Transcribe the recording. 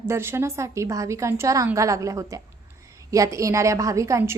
दर्शनासाठी भाविकांच्या रांगा लागल्या होत्या. यात येणाऱ्या भाविकांची.